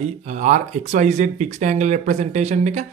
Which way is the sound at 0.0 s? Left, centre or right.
Right.